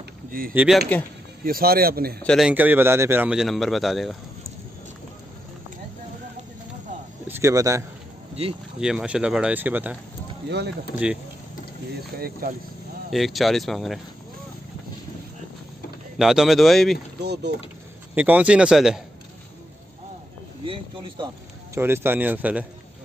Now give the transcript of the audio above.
जी। ये भी आपके हैं? ये सारे अपने हैं। चले इनका भी बता दें, फिर आप मुझे नंबर बता देगा। इसके बताएं। जी। ये माशाल्लाह बड़ा है, इसके बताएं। ये वाले का? जी। ये इसका 1.40। 1.40 मांग रहे हैं। दांतों में दो है ये भी? दो दो। ये कौन सी नस्ल है? ये चोलिस्तान। चोलिस्तानी नस्ल है।